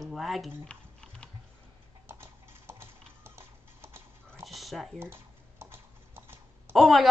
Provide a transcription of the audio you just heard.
Lagging. I just sat here. Oh my god.